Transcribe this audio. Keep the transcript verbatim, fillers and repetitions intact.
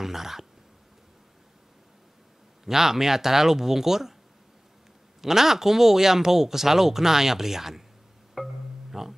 Narat. Nya mia terlalu bebungkur. Ngena kumbu iya empu ke selalu kena iya belian. No.